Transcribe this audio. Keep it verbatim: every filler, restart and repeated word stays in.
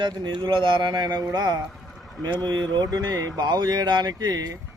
నిధుల ద్వారానైనా కూడా మేము ఈ రోడ్డుని బాగు చేయడానికి.